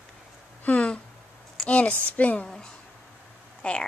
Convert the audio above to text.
And a spoon. There.